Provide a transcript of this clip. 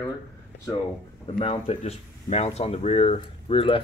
So the mount that just mounts on the rear left.